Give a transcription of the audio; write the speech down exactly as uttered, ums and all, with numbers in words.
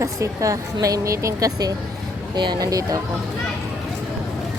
Kasi ka, may meeting kasi. Kaya nandito ako.